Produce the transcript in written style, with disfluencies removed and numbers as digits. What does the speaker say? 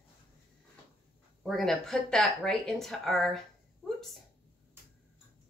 We're gonna put that right into our, whoops.